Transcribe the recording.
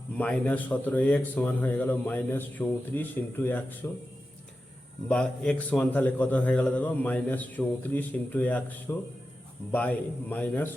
-17 x সমান হয়ে গেল -34 ইন্টু 100, বা এক্স সমান তাহলে কত হয়ে গেল দেখো, -34 into 100 by minus.